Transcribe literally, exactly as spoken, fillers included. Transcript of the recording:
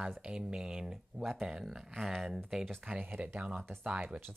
As a main weapon, and they just kind of hit it down off the side, which is